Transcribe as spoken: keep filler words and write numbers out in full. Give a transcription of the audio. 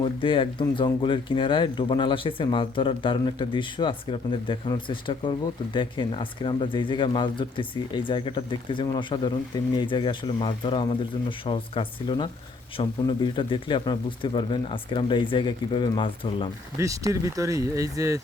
মধ্যে একদম জঙ্গলের কিনারায় ডোবানালা সেচে মাছ ধরার দারুণ একটা দৃশ্য আজকে আপনাদের দেখানোর চেষ্টা করব। তো দেখেন, আজকে আমরা যেই জায়গায় মাছ ধরতেছি এই জায়গাটা দেখতে যেমন অসাধারণ, তেমনি এই জায়গায় আসলে মাছ ধরা আমাদের জন্য সহজ কাজ ছিল না। সম্পূর্ণ ভিডিওটা দেখলে আপনারা বুঝতে পারবেন আজকে আমরা এই জায়গায় কিভাবে মাছ ধরলাম। বৃষ্টির ভিতরেই এই যে।